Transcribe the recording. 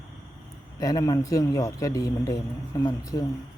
แต่น้ำมันเครื่องหยอดก็ดีเหมือนเดิมนะน้ำมันเครื่อง